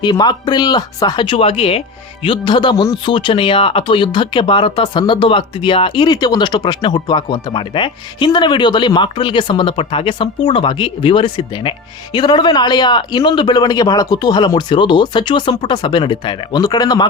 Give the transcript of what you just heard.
ಈ Mach drill ಸಹಜವಾಗಿಯೇ ಯುದ್ಧದ ಮುನ್ಸೂಚನೆಯ ಅಥವಾ ಯುದ್ಧಕ್ಕೆ ಭಾರತ ಸನ್ನದ್ಧವಾಗ್ತಿದೆಯಾ, ಈ ರೀತಿಯ ಒಂದಷ್ಟು ಪ್ರಶ್ನೆ ಹುಟ್ಟುಹಾಕುವಂತೆ ಮಾಡಿದೆ. ಹಿಂದಿನ ವಿಡಿಯೋದಲ್ಲಿ ಮಾಕ್ ಡ್ರಿಲ್ಗೆ ಸಂಬಂಧಪಟ್ಟ ಹಾಗೆ ಸಂಪೂರ್ಣವಾಗಿ ವಿವರಿಸಿದ್ದೇನೆ. ಇದರ ನಡುವೆ ನಾಳೆಯ ಇನ್ನೊಂದು ಬೆಳವಣಿಗೆ ಬಹಳ ಕುತೂಹಲ ಮೂಡಿಸಿರೋದು, ಸಚಿವ ಸಂಪುಟ ಸಭೆ ನಡೀತಾ ಇದೆ. ಒಂದು ಕಡೆಯಿಂದ ಮಾಕ್